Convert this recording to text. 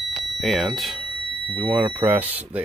And we want to press the